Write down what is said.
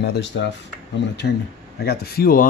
Other stuff. I'm gonna turn, I got the fuel on.